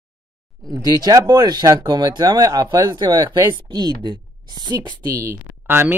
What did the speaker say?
De ce apoi și comentăm a fost speed 60.